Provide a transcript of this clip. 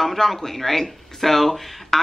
I'm a drama queen, right? So I